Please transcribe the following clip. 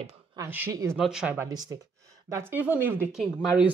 And she is not tribalistic. That even if the king marries